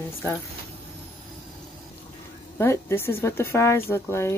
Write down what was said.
But this is what the fries look like.